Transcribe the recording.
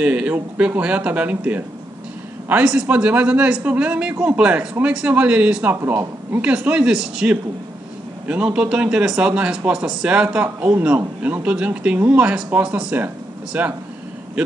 Eu percorrer a tabela inteira. Aí vocês podem dizer: "Mas André, esse problema é meio complexo, como é que você avaliaria isso na prova?" Em questões desse tipo, eu não estou tão interessado na resposta certa ou não. Eu não estou dizendo que tem uma resposta certa, tá certo? Eu